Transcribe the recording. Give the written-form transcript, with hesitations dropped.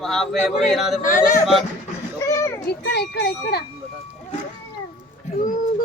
ఇక్కడ ఇక్కడ ఇక్కడ.